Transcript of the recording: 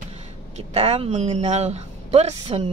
Kita mengenal person.